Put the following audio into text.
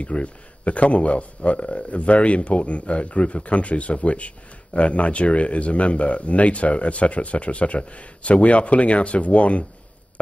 Group, the Commonwealth, a very important group of countries of which Nigeria is a member, NATO, etc., etc., etc. So we are pulling out of one